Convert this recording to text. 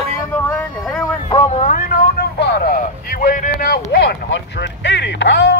In the ring, hailing from Reno, Nevada, he weighed in at 180 pounds.